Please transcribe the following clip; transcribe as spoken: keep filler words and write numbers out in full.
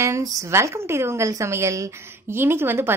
Friends, welcome to இது உங்கள் சமையல். இன்னைக்கு வந்து.